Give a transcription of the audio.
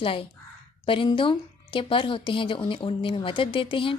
Fly. परिंदों के पर होते हैं जो उन्हें उड़ने में मदद देते हैं।